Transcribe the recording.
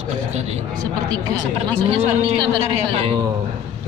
Sepertiga. Sepertiga. Maksudnya sepertiga baru ya, Pak. Oh.